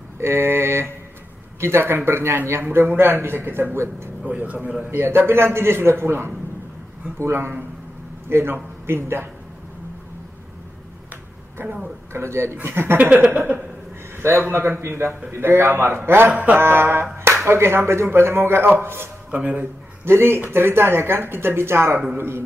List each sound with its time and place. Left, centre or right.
0.2 s a man's voice: right
4.3 s a sound: right
4.9 s a man's voice: right
11.6 s a woman's voice: centre
12.1 s a man's voice: right
13.0 s a sound: right
14.5 s a man's voice: right
16.3 s a man's voice: right
19.3 s a sound: right
20.1 s a man's voice: right